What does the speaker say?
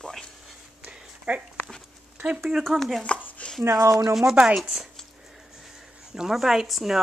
Boy. All right. Time for you to calm down. No, no more bites. No more bites. No.